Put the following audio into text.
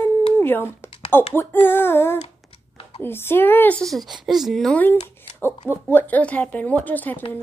Jump. Oh, what? Are you serious? This is annoying. Oh, what just happened? What just happened?